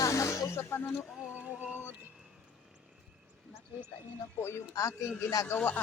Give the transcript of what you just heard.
Salamat po sa panonood. Nakita niyo na po yung aking ginagawa.